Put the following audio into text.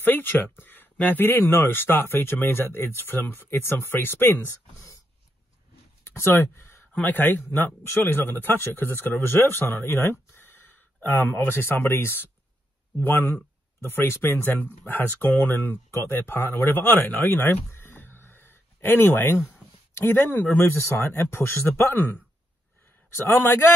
Feature. Now, if you didn't know, start feature means that it's some free spins. So I'm okay, no, surely he's not going to touch it because it's got a reserve sign on it, you know. Obviously somebody's won the free spins and has gone and got their partner, whatever. I don't know, you know. Anyway, he then removes the sign and pushes the button. So I'm like,